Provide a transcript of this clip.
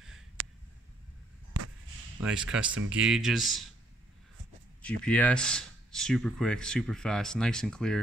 Nice custom gauges. GPS, super quick, super fast, nice and clear.